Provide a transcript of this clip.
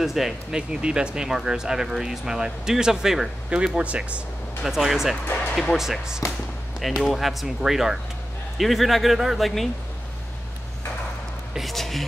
This day, making the best paint markers I've ever used in my life. Do yourself a favor, go get board 6. That's all I gotta say. Get board 6, and you'll have some great art. Even if you're not good at art like me,